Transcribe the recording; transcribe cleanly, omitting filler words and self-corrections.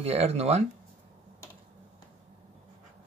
Earn 1.